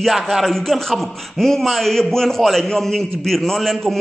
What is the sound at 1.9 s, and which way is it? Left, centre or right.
A man's voice, centre.